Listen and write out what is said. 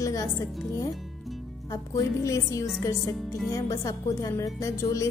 लगा सकती हैं। आप कोई भी लेस यूज़ कर सकती हैं, बस आपको ध्यान में रखना है जो लेस।